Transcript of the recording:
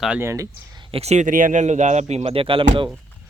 Call చేయండి. XUV 300 దాదాపు ఈ మధ్యకాలంలో.